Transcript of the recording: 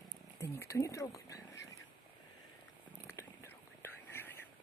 Да никто не трогает твой мешочек. Никто не трогает твой мешочек.